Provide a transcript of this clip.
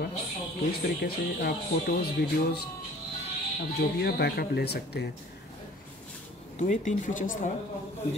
तो इस तरीके से आप फ़ोटोज़, वीडियोज़, आप जो भी है बैकअप ले सकते हैं। तो ये तीन फीचर्स था।